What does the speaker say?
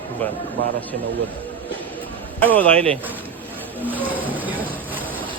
बरं, 1290. काय भाव जाईल?